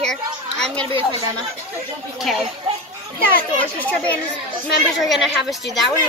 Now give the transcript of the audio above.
Here, I'm gonna be with my grandma. Okay. That the orchestra band members are gonna have us do that one.